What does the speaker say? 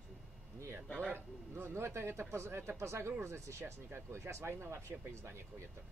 Нет, но это по загруженности сейчас никакой. Сейчас война вообще поезда не ходит только.